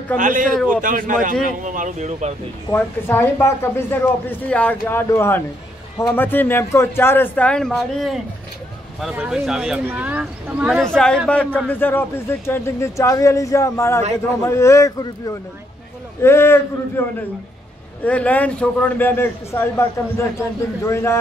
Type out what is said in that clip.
Commissioner ઓફિસમાંથી, મારું બેડું પાર થઈ ગયું. શાહીબાગ કમિશનર ઓફિસથી આ ડોહાને આમાંથી મેમકો ચાર રસ્તા આવીને મારી મને શાહીબાગ કમિશનર ઓફિસથી કેન્ટીનની ચાવી લઈ ગયા. મારા ગજવામાં એક રૂપિયો નહીં, એક રૂપિયો નહીં. એ લઈને છોકરોને બે શાહીબાગ કમિશનર કેન્ટીન જોઈને.